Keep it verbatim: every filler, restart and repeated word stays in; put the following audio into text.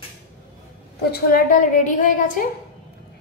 তো ছোলার ডাল রেডি হয়ে গেছে।